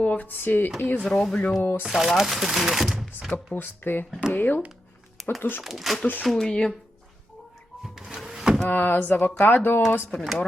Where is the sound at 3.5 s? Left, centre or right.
Left.